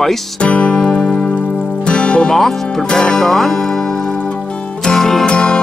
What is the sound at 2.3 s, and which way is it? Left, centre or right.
Speech, centre.